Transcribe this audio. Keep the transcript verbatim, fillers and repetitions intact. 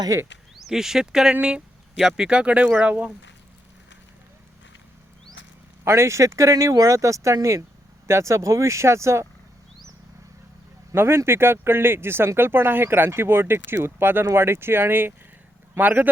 आहे की शेतकऱ्यांनी या पिकाकडे वळावं आणि शेतकऱ्यांनी वळत असताना त्याचं भविष्याचं नवीन पिकाकडली जी संकल्पना आहे क्रांती बायोटेकची, उत्पादन वाढीची आणि मार्गदर्शन.